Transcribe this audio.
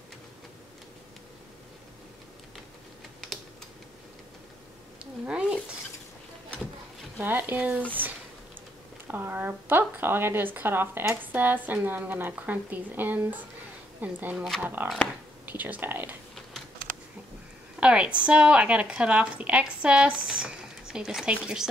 All right, that is our book. All I got to do is cut off the excess, and then I'm going to crimp these ends, and then we'll have our teacher's guide. All right, so I got to cut off the excess. So you just take your